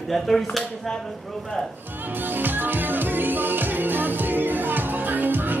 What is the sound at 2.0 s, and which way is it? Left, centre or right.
Music, right.